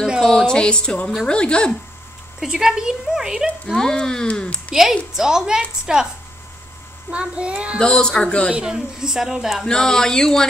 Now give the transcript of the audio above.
The cola taste to them. They're really good. Because you got to be eating more, Aiden. Mmm. Yeah, it's all that stuff. Mom, put it Those are good. Aiden, settle down. buddy. No, You want.